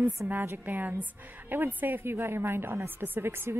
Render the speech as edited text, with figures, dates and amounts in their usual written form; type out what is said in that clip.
Some magic bands. I would say if you got your mind on a specific souvenir.